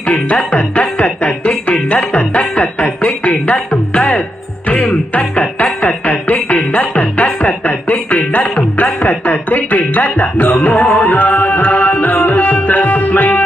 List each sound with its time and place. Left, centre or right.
0.0 s music: left
3.3 s music: left
5.3 s music: left
7.2 s music: centre
7.6 s music: left
9.0 s speech: left
10.6 s music: left